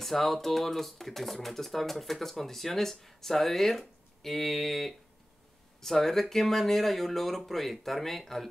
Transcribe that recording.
Todos los que tu instrumento está en perfectas condiciones, saber de qué manera yo logro proyectarme.